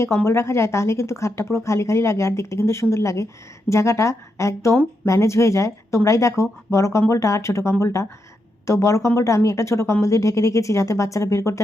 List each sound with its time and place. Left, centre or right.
0.3 s speech: left